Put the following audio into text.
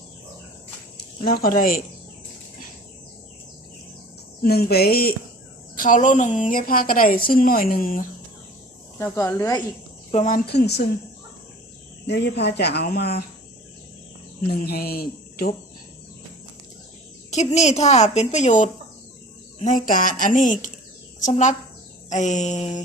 แล้วก็ได้ หนึ่งไป ข้าวโลหนึ่งยายพาก็ได้ซึ่งหน่อยหนึ่ง แล้วก็เหลืออีกประมาณครึ่งซึ่ง เดี๋ยวยายพาจะเอามา หนึ่งให้จบ คลิปนี้ถ้าเป็นประโยชน์ ในการอันนี้ สำหรับไอ